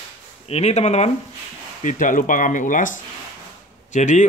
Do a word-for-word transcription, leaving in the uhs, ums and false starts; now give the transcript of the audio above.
Ini teman-teman, tidak lupa kami ulas. Jadi